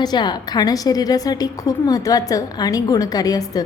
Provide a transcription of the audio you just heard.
भाज्या खाणं शरीरासाठी खूप महत्त्वाचं आणि गुणकारी असतं.